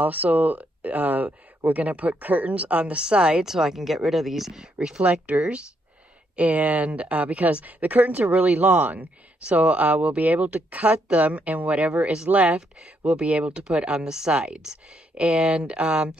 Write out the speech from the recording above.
Also, we're going to put curtains on the side so I can get rid of these reflectors. And because the curtains are really long, so we'll be able to cut them, and whatever is left, we'll be able to put on the sides. And